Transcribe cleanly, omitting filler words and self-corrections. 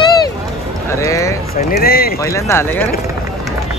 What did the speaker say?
अरे सनी रे, पहिल्यांदा आले का रे?